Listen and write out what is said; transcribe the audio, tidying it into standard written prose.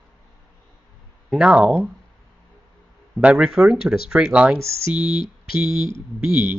Now, by referring to the straight line CPB,